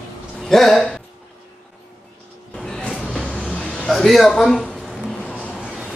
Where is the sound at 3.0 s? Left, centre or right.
Centre.